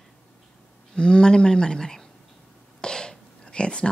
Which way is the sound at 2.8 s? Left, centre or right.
Centre.